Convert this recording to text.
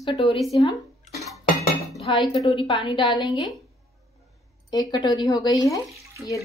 कटोरी से हम 2.5 कटोरी पानी डालेंगे। एक कटोरी हो गई है, ये।